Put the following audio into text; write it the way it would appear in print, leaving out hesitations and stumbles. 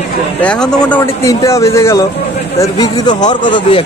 এখন তো মোটামুটি 3টা বেজে গেল, তাই বিক্রি তো হওয়ার কথা দুই।